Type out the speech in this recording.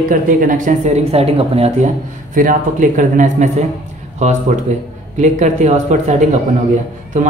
करते ही connection sharing setting open आती है। फिर आपको क्लिक कर देना है इसमें से हॉटस्पॉट पे। क्लिक करते ही hotspot setting open हो गया। तो।